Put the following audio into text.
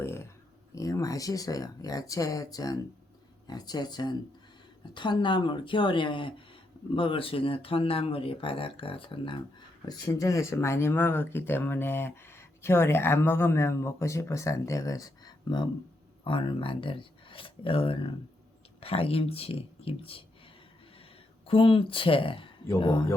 이거 맛있어요. 야채전, 톳나물, 겨울에 먹을 수 있는 톳나물이 바닷가 톳나물. 친정에서 많이 먹었기 때문에 겨울에 안 먹으면 먹고 싶어서 안 되고 뭐 오늘 만들어. 이거는 파김치, 김치, 궁채. 요거.